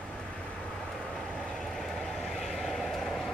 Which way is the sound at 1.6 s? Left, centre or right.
Centre.